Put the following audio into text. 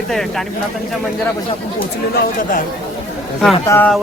इथे कानिफनाथांच्या मंदिरापाशी आपण पोहोचलेलो आहोत आता. आता.